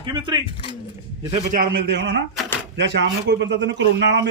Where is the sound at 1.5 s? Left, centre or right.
Right.